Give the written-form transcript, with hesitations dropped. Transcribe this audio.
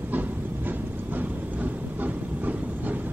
(no speech)